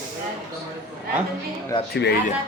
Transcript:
હા, રાતથી બેસી જાય.